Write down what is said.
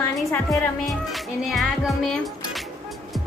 આની સાથે રમે, એને આ ગમે.